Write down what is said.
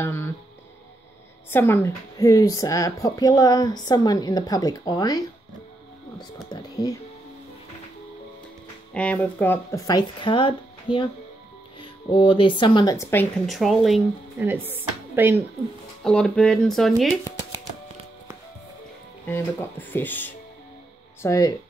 Someone who's popular, someone in the public eye. I'll just put that here. And we've got the faith card here. Or there's someone that's been controlling and it's been a lot of burdens on you. And we've got the fish. So